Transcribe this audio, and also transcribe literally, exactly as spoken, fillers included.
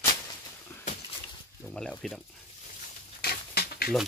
ลงมาแล้วพี่น้อง หล่น